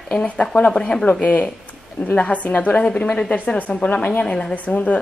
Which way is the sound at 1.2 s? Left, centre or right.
Left.